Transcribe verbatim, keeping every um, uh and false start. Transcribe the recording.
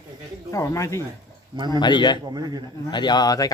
เท่าไม้ที่ มัน มาดิเลย ไม่ได้กิน มาดิเอาเอาใส่